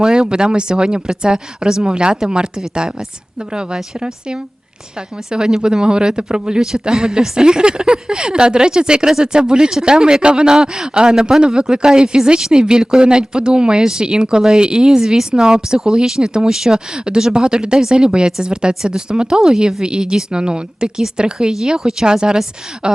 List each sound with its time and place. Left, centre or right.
0.0 s speech: centre
5.3 s speech: centre